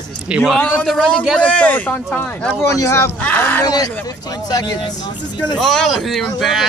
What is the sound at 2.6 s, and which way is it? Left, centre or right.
Speech, left.